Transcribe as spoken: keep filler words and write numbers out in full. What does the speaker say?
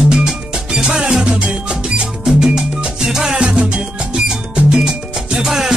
Sepárala también. Sepárala también. Sepárala.